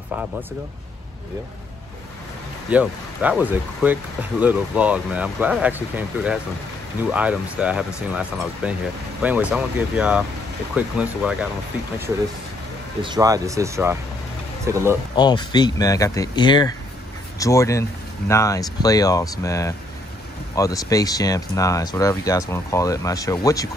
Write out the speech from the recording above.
5 months ago. Yeah. Yo, that was a quick little vlog, man. I'm glad I actually came through. They had some new items that I haven't seen last time I've been here. But anyways, I want to give y'all a quick glimpse of what I got on feet. Make sure this is dry. This is dry. Take a look. On feet, man. I got the Air Jordan 9s playoffs, man. Or the Space Jam 9s, whatever you guys want to call it. I'm not sure what you